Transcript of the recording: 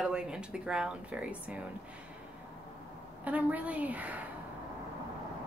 Settling into the ground very soon. And I'm really